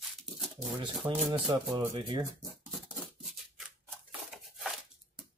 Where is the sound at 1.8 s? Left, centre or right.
Centre.